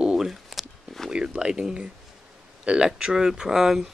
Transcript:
Weird lighting here. Electrode Prime.